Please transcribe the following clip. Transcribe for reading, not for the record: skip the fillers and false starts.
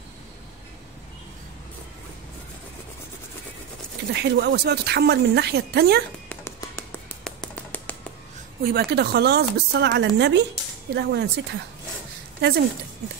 كده حلو قوي. سيبها تتحمر من الناحية التانية ويبقى كده خلاص. بالصلاة على النبي. يا لهوي أنا نسيتها، لازم.